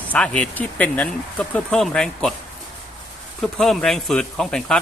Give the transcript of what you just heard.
สาเหตุที่เป็นนั้นก็เพื่อเพิ่มแรงกด เพื่อเพิ่มแรงฝืดของแผ่นคลัตช์